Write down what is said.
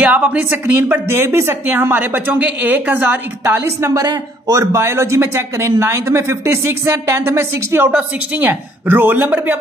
आप अपनी स्क्रीन पर देख भी सकते हैं, हमारे बच्चों के 1041 नंबर हैं और बायोलॉजी में चेक करें 9th में 56 है, 10th में 60 आउट ऑफ 60 है। रोल नंबर भी आप